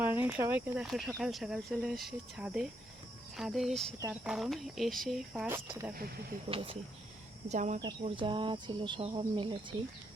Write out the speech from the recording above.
Morning সবাইকে। দেখো সকাল সকাল চলে এসেছি ছাদে। ছাদে এসে তার কারণ এসেই ফার্স্ট দেখো কী কী করেছি, জামা কাপড় যা ছিল সব মেলেছি।